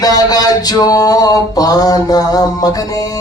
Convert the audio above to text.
ಜೋಪಾನ ಮಗನೇ.